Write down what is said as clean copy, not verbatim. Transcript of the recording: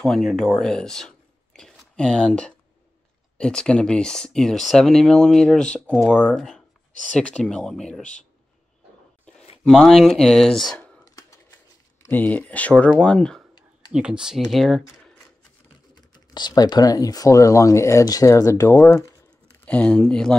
One your door is. And it's going to be either 70 millimeters or 60 millimeters. Mine is the shorter one. You can see here, just by putting it, you fold it along the edge here of the door, and you line